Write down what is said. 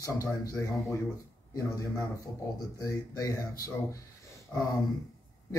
Sometimes they humble you with, the amount of football that they have. So,